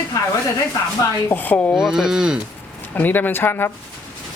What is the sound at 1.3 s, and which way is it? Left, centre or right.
Speech, left.